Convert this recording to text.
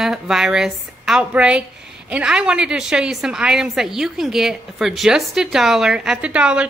Virus outbreak. And I wanted to show you some items that you can get for just $1 at the Dollar.